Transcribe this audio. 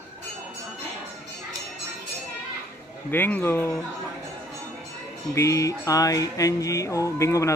Bingo, BINGO, bingo बना।